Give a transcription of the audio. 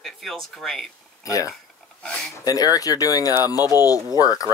It feels great. Yeah. And Eric, you're doing mobile work, right?